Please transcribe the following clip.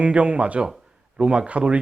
성경마저 로마 카톨릭.